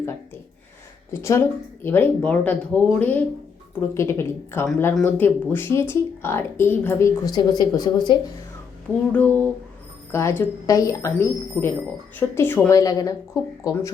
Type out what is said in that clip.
কাটতে। তো চলো এবারে বড়টা ধরে পুরো কেটে ফেলি। গামলার মধ্যে বসিয়েছি আর এইভাবেই ঘষে ঘষে ঘষে ঘষে পুরো গাজরটাই আমি কুড়ে নেবো। সত্যি সময় লাগে না, খুব কম।